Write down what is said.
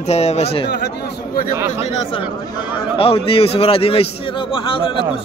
انت يا باشا. اودي يوسف راه ديما.